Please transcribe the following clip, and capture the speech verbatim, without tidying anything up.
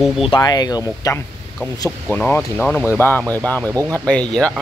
Kubota E G một trăm, công suất của nó thì nó nó mười ba, mười ba, mười bốn hát pê gì đó.